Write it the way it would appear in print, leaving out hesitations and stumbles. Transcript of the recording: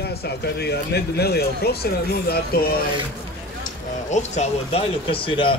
Jāsāk arī ar nelielu profesionālu, nu, ar to oficiālo daļu, kas ir.